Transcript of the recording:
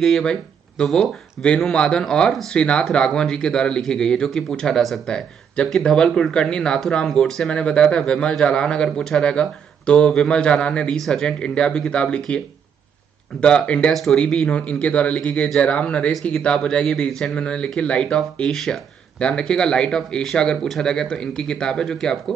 गई है भाई? तो वो वेणु माधवन और श्रीनाथ राघवन जी के द्वारा लिखी गई है, जो कि पूछा जा सकता है। जबकि धवल कुलकर्णी, नाथुराम गोडसे मैंने बताया था। विमल जालान अगर पूछा जाएगा तो विमल जालान ने रिसर्जेंट इंडिया भी किताब लिखी है, the India story भी इनके द्वारा लिखी गई। जयराम नरेश की किताब हो जाएगी, रिसेंट में उन्होंने लिखी लाइट ऑफ एशिया, ध्यान रखिएगा लाइट ऑफ एशिया अगर पूछा जाएगा तो इनकी किताब है जो कि आपको।